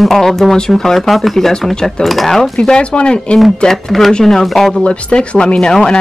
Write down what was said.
All of the ones from ColourPop if you guys want to check those out. If you guys want an in-depth version of all the lipsticks, let me know and